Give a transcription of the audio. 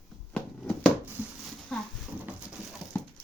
Ha.